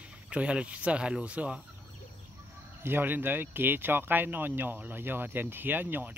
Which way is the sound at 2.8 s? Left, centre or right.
Right.